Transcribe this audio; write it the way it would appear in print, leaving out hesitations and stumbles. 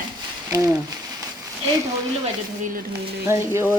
এই ধৰিলোঁ বাইদেউ, ধৰিলোঁ, ধৰিলোঁ। হয় নেকি?